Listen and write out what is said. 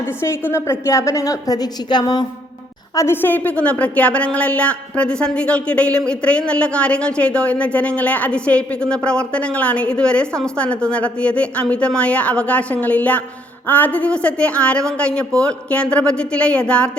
അതിശയിക്കുന്ന പ്രഖ്യാപനങ്ങൾ പ്രതീക്ഷിക്കാമോ? അതിശയിപ്പിക്കുന്ന പ്രഖ്യാപനങ്ങളല്ല. പ്രതിസന്ധികൾക്കിടയിലും ഇത്രയും നല്ല കാര്യങ്ങൾ ചെയ്തോ എന്ന് ജനങ്ങളെ അതിശയിപ്പിക്കുന്ന പ്രവർത്തനങ്ങളാണ് ഇതുവരെ സംസ്ഥാനത്ത് നടത്തിയത്. അമിതമായ അവകാശങ്ങളില്ല. ആദ്യ ദിവസത്തെ ആരവം കഴിഞ്ഞപ്പോൾ കേന്ദ്ര ബജറ്റിലെ യഥാർത്ഥ